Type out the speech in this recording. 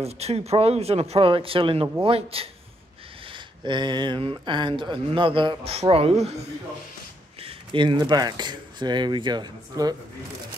Two Pros and a Pro XL in the white, and another Pro in the back. So there we go. Look.